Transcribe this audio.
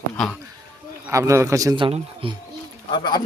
হ্যাঁ, আপনারা কাছেন দাঁড়ান।